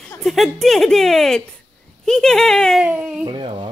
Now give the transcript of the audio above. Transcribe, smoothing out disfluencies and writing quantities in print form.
Dad did it! Yay!